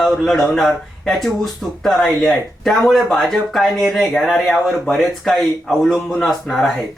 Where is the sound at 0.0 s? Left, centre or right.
Centre.